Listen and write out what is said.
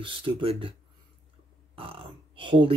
Stupid holding.